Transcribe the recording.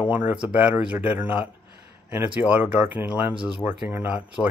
I wonder if the batteries are dead or not, and if the auto darkening lens is working or not. So